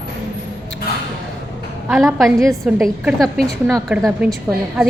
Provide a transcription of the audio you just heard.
అలా పనిచేస్తుంటాయి. ఇక్కడ తప్పించుకున్నా అక్కడ తప్పించుకోలేం. అది.